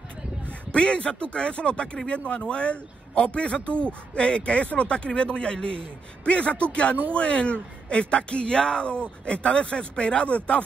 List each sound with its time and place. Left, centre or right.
0.7 s speech: left
2.0 s a man's voice: left
2.5 s speech: left
6.2 s a man's voice: left